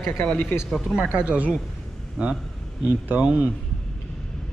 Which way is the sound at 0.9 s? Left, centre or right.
Centre.